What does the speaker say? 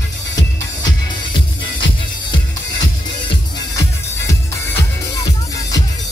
(no speech)